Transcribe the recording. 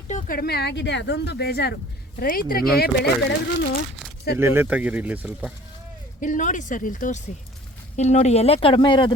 ಕಡಿಮೆ ಆಗಿದೆ, ಅದೊಂದು ಬೇಜಾರು ರೈತರಿಗೆ. ಬೆಳೆ ಬೆಳೆದ್ರೂ. ಇಲ್ಲಿ ಎಲ್ಲೇ ತೆಗೀರಿ, ಇಲ್ಲಿ ಸ್ವಲ್ಪ. ಇಲ್ಲಿ ನೋಡಿ ಸರ್, ಇಲ್ಲಿ ತೋರಿಸಿ. ಇಲ್ಲಿ ನೋಡಿ, ಎಲೆ ಕಡಿಮೆ ಇರೋದ್ರಿಂದ.